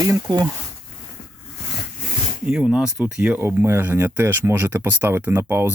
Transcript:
Сторінку. І у нас тут є обмеження. Теж можете поставити на паузу.